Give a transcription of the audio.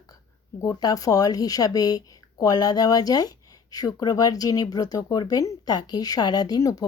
গোটা ফল হিসাবে কলা দেওয়া যায়। শুক্রবার যিনি ব্রত করবেন তাকে সারাদিন।